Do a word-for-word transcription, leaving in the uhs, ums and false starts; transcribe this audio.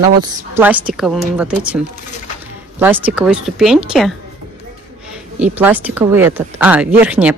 Она вот с пластиковым вот этим. Пластиковые ступеньки и пластиковый этот. А, верхняя.